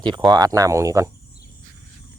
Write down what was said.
ทิดขออัดน้ำหม่องนี้ก่อน